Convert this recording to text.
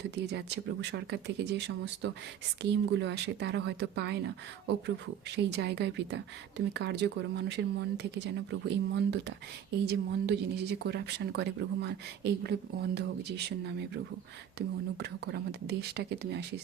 দিয়ে যাচ্ছে প্রভু। সরকার থেকে যে সমস্ত স্কিমগুলো আসে তারা হয়তো পায় না। ও প্রভু, সেই জায়গায় পিতা তুমি কার্য করো, মানুষের মন থেকে যেন প্রভু এই মন্দতা, এই যে মন্দ জিনিস, যে করাপশান করে প্রভু মা, এইগুলো বন্ধ হোক যিশুর নামে। প্রভু তুমি অনুগ্রহ করো, আমাদের দেশটাকে তুমি আশিস।